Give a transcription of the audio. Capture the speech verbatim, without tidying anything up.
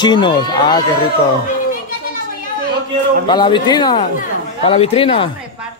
Chinos. Ah, qué rico. Para la vitrina. Para la vitrina.